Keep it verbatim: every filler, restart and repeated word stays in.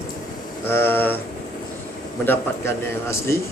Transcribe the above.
uh, mendapatkan yang asli.